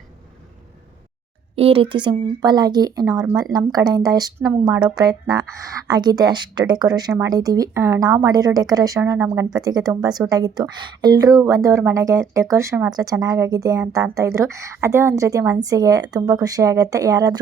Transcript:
ಈ ರೀತಿ ಸಿಂಪಲಾಗಿ ನಾರ್ಮಲ್ ನಮ್ಮ ಕಡೆಯಿಂದ ಎಷ್ಟು ನಮ್ಗೆ ಮಾಡೋ ಪ್ರಯತ್ನ ಆಗಿದೆ ಅಷ್ಟು ಡೆಕೋರೇಷನ್ ಮಾಡಿದ್ದೀವಿ. ನಾವು ಮಾಡಿರೋ ಡೆಕೋರೇಷನು ನಮ್ಮ ಗಣಪತಿಗೆ ತುಂಬ ಸೂಟಾಗಿತ್ತು. ಎಲ್ಲರೂ ಒಂದವ್ರ ಮನೆಗೆ ಡೆಕೋರೇಷನ್ ಮಾತ್ರ ಚೆನ್ನಾಗಾಗಿದೆ ಅಂತ ಅಂತ ಇದ್ದರು. ಅದೇ ಒಂದು ರೀತಿ ಮನಸ್ಸಿಗೆ ತುಂಬ ಖುಷಿಯಾಗುತ್ತೆ. ಯಾರಾದರೂ.